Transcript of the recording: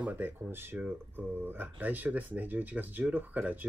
まで今週、来週ですね、11月16から